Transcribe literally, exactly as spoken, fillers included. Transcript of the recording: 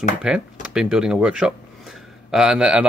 From Japan, been building a workshop, uh, and, and